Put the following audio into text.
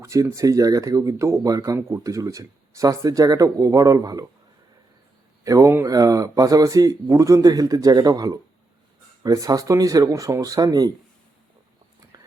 ভুগছেন সেই জায়গা থেকেও কিন্তু ওভারকাম করতে চলেছেন। স্বাস্থ্যের জায়গাটা ওভারঅল ভালো এবং পাশাপাশি গুরুজনদের হেলথের জায়গাটাও ভালো, মানে স্বাস্থ্য নিয়ে সেরকম সমস্যা নেই।